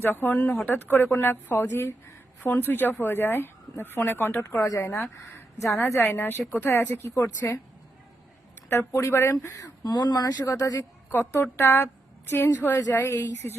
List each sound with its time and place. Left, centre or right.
0.0 s speech: left
4.4 s speech: left
6.0 s speech: left
8.7 s speech: left
9.8 s speech: left
10.4 s speech: left